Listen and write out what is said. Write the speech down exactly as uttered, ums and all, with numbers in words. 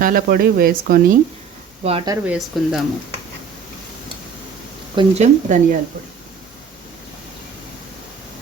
మసాలా పొడి వేసుకొని వాటర్ వేసుకుందాము. కొంచెం ధనియాల పొడి.